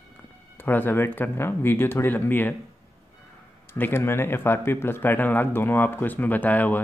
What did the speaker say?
थोड़ा सा वेट करना, वीडियो थोड़ी लंबी है, लेकिन मैंने FRP plus pattern lock दोनों आपको इसमें बताया हुआ है।